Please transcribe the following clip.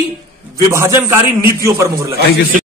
विभाजनकारी नीतियों पर मोहर लगाएंगे।